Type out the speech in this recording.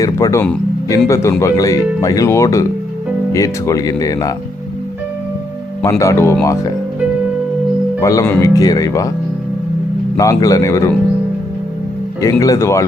ஏற்படும் இன்ப துன்பங்களை மகிழ்வோடு ஏற்றுக்கொள்கின்றேனா? மன்றாடுவோமாக. வல்லமை மிக்க இறைவா, நாங்கள் அனைவரும் எங்களது.